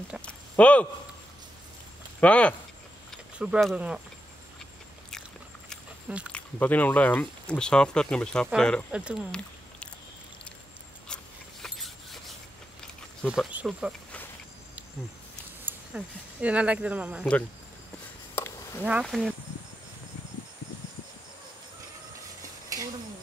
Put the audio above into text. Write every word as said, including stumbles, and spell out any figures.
ஓ வாங்க, சூப்பராக இருக்குங்க. பார்த்தீங்கன்னா உள்ள சாஃப்டாக இருக்குங்க, சாஃப்டாக. எடுத்துக்கோங்க. Super super. இது நல்லா இருக்குது மாமா. இந்தாங்க. ஆஃப் பண்ணி.